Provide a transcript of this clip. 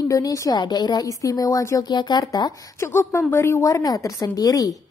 Indonesia, Daerah Istimewa Yogyakarta cukup memberi warna tersendiri.